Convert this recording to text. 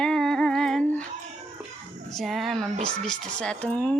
Diyan, mambisbis ta sa atong.